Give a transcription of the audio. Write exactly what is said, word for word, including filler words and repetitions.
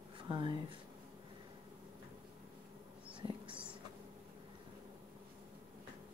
Five, six.